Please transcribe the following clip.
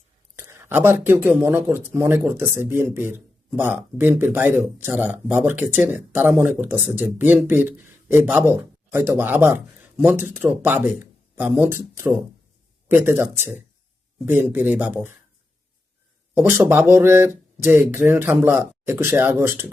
আবার কেউ কেউ মনে করতেছে বিএনপির বা বিএনপির বাইরেও যারা বাবরকে চেনে তারা মনে করতেছে যে বিএনপির এই বাবর হয়তোবা আবার মন্ত্রিত্ব পাবে বা মন্ত্রিত্ব পেতে যাচ্ছে বিএনপির এই বাবর। অবশ্য বাবরের যে গ্রেনেড হামলা 21শে আগস্ট।